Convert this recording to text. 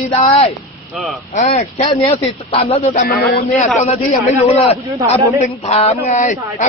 ได้ แค่นี้สิตามรัฐธรรมนูญเนี่ยเจ้าหน้าที่ยังไม่รู้เลยผมถึงถามไง